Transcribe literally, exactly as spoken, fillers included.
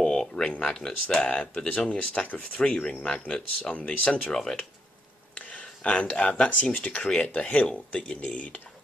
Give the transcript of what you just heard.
Ring magnets there, but there's only a stack of three ring magnets on the centre of it. And uh, that seems to create the hill that you need.